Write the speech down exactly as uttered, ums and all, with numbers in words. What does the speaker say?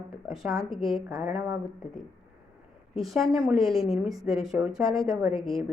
ಮತ್ತು ಅಶಾಂತಿಗೆ ಕಾರಣವಾಗುತ್ತದೆ. ಈಶಾನ್ಯ ಮೂಲೆಯಲ್ಲಿ ನಿರ್ಮಿಸಿದರೆ ಶೌಚಾಲಯದ ಹೊರಗೆ.